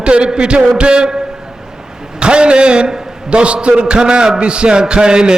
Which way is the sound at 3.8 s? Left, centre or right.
Right.